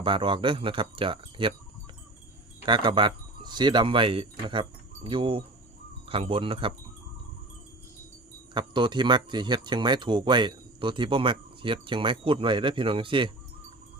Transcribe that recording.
บาทออกเด้อนะครับ จะเฮ็ด กากบาทสีดำไว้นะครับ อยู่ ข้างบนนะครับ ครับตัวที่มักสิเฮ็ดเชียงไม้ถูกไว้ ตัวที่บ่มักสิเฮ็ดเชียงไม้คูดไว้เด้อพี่น้องซี่